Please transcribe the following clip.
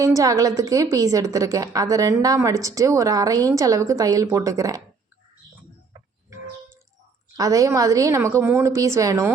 Inch அகலத்துக்கு piece எடுத்திருக்கேன். அதை ரெண்டாக மடிச்சுட்டு ஒரு அரை இன்ச் அளவுக்கு தையல் போட்டுக்கிறேன். அதே மாதிரி நமக்கு 3 பீஸ் வேணும்.